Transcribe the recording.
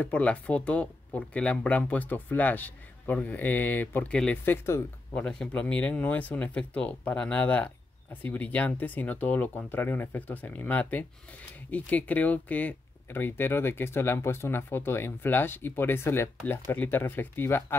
Por la foto, porque le habrán puesto flash, porque el efecto, por ejemplo, miren, no es un efecto para nada así brillante, sino todo lo contrario, un efecto semimate, y que creo que, reitero, de que esto le han puesto una foto en flash y por eso las perlitas reflectivas.